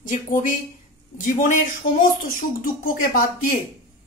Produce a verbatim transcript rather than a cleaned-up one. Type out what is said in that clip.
যে কবি জীবনের সমস্ত সুখ দুঃখকে বাদ দিয়ে।